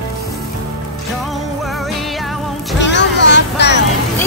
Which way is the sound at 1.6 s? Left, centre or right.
Centre.